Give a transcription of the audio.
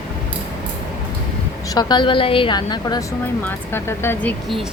সকালবেলা এই রান্না করার সময় মাছ কাটাটা যে কি।